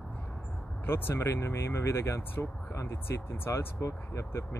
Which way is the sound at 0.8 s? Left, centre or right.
Left.